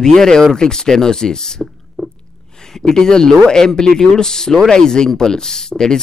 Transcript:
Severe aortic stenosis. It is a low amplitude, slow rising pulse, that is